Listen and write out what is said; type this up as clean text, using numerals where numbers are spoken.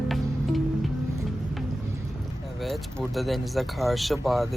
Evet, burada denize karşı bade.